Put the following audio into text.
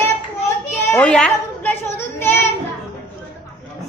हो या. ग्रुपला शोधून दे.